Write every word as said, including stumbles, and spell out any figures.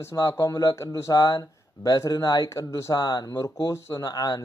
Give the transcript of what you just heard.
ምስማኮሙ ለቅዱሳን፣ በትሪ ናይ ቅዱሳን፣ ምርኩስ ጽኑዓን።